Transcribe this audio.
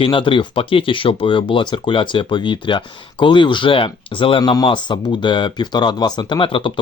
Надрив в пакеті, щоб була циркуляція повітря. Коли вже зелена маса буде 1,5-2 см, тобто